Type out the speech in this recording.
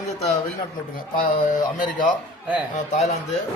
வந்து வெளிநாட்டு நோட்டுங்க. America, Thailand.